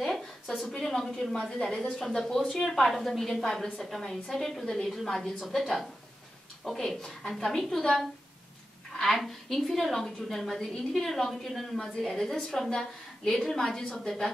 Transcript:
There. So superior longitudinal muscle arises from the posterior part of the median fibrous septum and inserted to the lateral margins of the tongue. Okay, and coming to the inferior longitudinal muscle. Inferior longitudinal muscle arises from the lateral margins of the tongue.